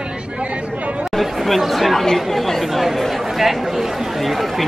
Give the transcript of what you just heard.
20 centimeters. Okay. And you can.